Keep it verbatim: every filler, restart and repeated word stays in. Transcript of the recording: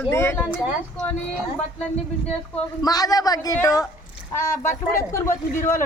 తీసుకొని బట్టలన్నీ పిండేసుకోకుండా మాదే బకెట్. ఆ బట్టలు కూడా ఎత్తుకొని పోతుంది బీరువాలో.